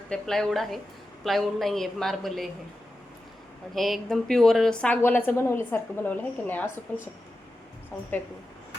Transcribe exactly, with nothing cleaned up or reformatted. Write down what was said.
ते प्लायवूड आहे, प्लायवूड नाही आहे, मार्बल आहे हे. आणि हे एकदम प्युअर सागवानाचं बनवल्यासारखं बनवलं आहे की नाही, असं पण शकतं, सांगता येत नाही.